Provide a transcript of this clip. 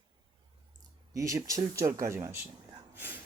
27절까지 말씀입니다.